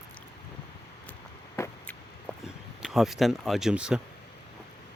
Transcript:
Hafiften acımsı.